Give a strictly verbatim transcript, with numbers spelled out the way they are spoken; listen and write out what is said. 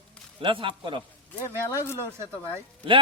লে সাফ করো। এ মেলাগুলো উঠছে তো ভাই। লে।